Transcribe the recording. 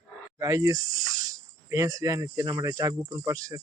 Guys, ભેંસ વ્યાની તેના માટે જાગવું પણ પડશે.